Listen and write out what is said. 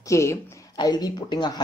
K, I will be putting a